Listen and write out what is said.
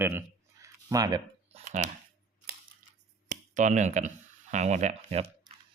ดิน มาแบบ ต่อเนื่องกัน5 งวดแล้วนะครับ